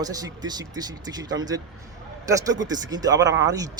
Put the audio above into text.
ভাষা শিখতে শিখতে শিখতে শিখতে আমি যে চেষ্টা করতেছি, কিন্তু আবার আমার ইচ্ছা।